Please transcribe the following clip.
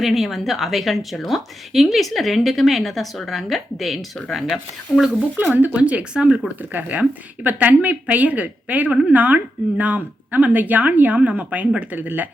அஃறிணையை வந்து அவைகள்னு சொல்லுவோம். இங்கிலீஷில் ரெண்டுக்குமே என்ன தான் சொல்கிறாங்க? தேன்னு சொல்கிறாங்க. உங்களுக்கு புக்கில் வந்து கொஞ்சம் எக்ஸாம்பிள் கொடுத்துருக்காங்க. இப்போ தன்மை பெயர்கள், பெயர் வந்து நான், நாம். நம்ம அந்த யான் யாம் நம்ம பயன்படுத்துறது இல்லை.